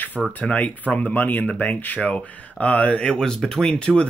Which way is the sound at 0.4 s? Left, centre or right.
Left.